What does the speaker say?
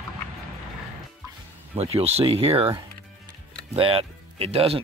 But you'll see here that it doesn't